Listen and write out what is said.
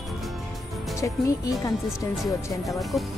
చట్నీ ఈ కన్సిస్టెన్సీ వచ్చేంత వరకు.